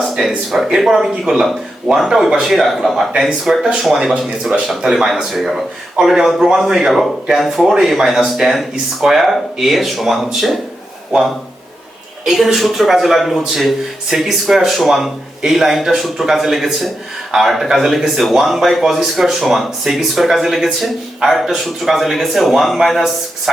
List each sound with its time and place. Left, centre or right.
0.2 s speech: centre
12.2 s speech: centre